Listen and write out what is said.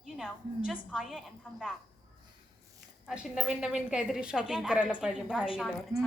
Just buy it and come back. अशी नवीन नवीन काहीतरी shopping करायला पाहिजे बाहेर गेल्यावर.